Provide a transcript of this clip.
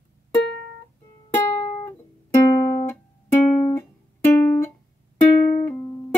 (no speech)